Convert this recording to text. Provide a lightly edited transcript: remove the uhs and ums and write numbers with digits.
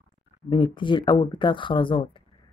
بنبتدي الأول بتلات خرزات.